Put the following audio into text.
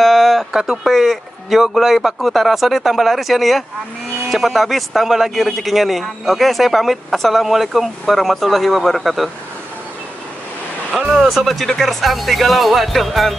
Katupe Jo Gulai Paku Taraso nih tambah laris ya nih ya. Amin. Cepat habis, tambah lagi rezekinya nih. Amin. Oke, saya pamit. Assalamualaikum warahmatullahi wabarakatuh. Halo Sobat Cidukers anti galau, waduh.